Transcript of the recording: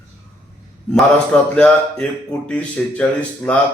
महाराष्ट्रातल्या 1 कोटी 46 लाख.